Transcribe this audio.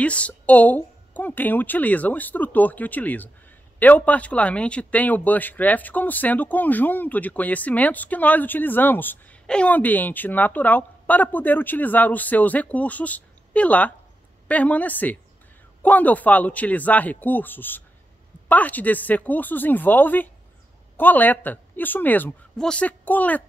Ou com quem utiliza, um instrutor que utiliza. Eu particularmente tenho o Bushcraft como sendo o conjunto de conhecimentos que nós utilizamos em um ambiente natural para poder utilizar os seus recursos e lá permanecer. Quando eu falo utilizar recursos, parte desses recursos envolve coleta. Isso mesmo, você coletar.